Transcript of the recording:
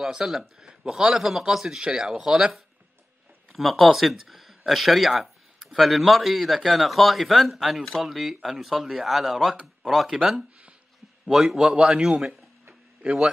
الله عليه وسلم، وخالف مقاصد الشريعة، وخالف مقاصد الشريعة. فللمرء إذا كان خائفا أن يصلي على راكبا وأن يومئ.